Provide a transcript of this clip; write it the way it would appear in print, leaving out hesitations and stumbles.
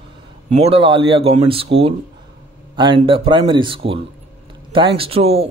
Model Alia Government School and Primary School. Thanks to